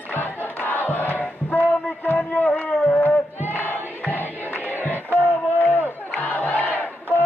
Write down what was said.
Tell me, can you hear it? Tell me, can you hear it? Power! Power!